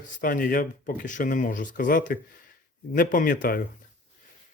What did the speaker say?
Стані я поки що не можу сказати. Не пам'ятаю.